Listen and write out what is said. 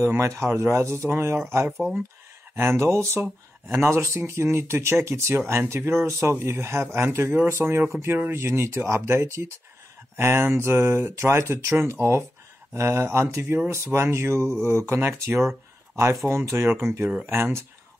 Mate Hard Reset on your iPhone. And also another thing you need to check, it's your antivirus. So if you have antivirus on your computer, you need to update it and try to turn off antivirus when you connect your iPhone to your computer. And